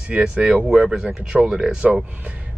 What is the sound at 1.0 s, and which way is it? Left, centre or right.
Speech, right.